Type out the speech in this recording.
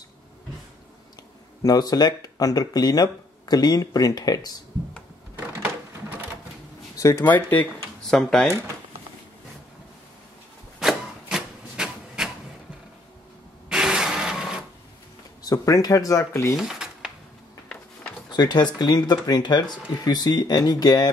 Now select under cleanup, clean print heads. So it might take some time. So print heads are clean. So it has cleaned the print heads. If you see any gap